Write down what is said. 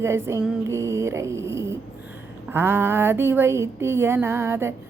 செங்கீரை ஆதி வைத்தியநாத.